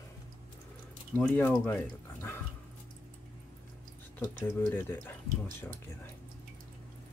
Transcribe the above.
モリアオガエルかな。ちょっと手ぶれで申し訳ない。